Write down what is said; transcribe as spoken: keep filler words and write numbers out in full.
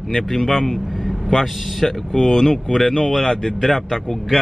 Ne plimbam cu așa, cu, nu, cu Renault ăla de dreapta, cu gaz.